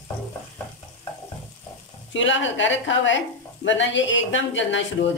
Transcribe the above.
चूल्हा हल्का रखा हुआ है, वरना ये एकदम जलना शुरू हो।